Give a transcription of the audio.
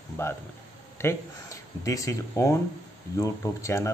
बाद में, ठीक। This is own YouTube channel.